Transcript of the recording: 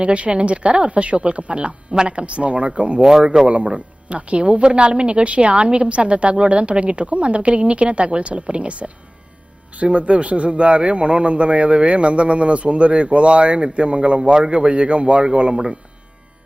நிகழ்ச்சியில் இணைஞ்சிருக்காரு. அவர் ஃபர்ஸ்ட் ஷோக்கு welcome பண்ணலாம். வணக்கம் சார். வணக்கம், வாழ்க வளமுடன். ஓகே, ஒவ்வொரு நாளுமே நிகழ்ச்சியை ஆன்மீகம் சார்ந்த தகவலோட தான் தொடங்கிட்டு இருக்கோம். அந்த வகையில் இன்னைக்கு என்ன தகவல் சொல்ல போறீங்க சார்? ஸ்ரீமத் விஷ்ணு சித்தாரே மனோநந்தன யதவே நந்தநந்தன சுந்தரே கோதாய நித்தியமங்கலம். வாழ்க வையகம், வாழ்க வளமுடன்.